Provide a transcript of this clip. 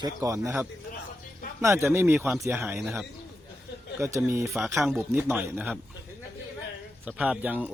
เช็คก่อนนะครับ น่าจะไม่มีความเสียหายนะครับ ก็จะมีฝาข้างบุบนิดหน่อยนะครับ สภาพยัง